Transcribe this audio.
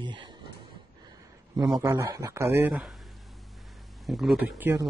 Vemos acá las caderas, el glúteo izquierdo.